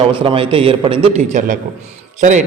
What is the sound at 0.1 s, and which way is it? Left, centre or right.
A man's voice, centre.